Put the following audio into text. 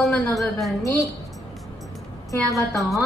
ゴムの部分にヘアバトンを。